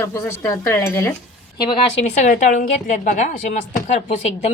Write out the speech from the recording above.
खरपूस असे तळले गेले. हे बघा, असे मी सगळे तळून घेतलेत बघा, असे मस्त खरपूस एकदम.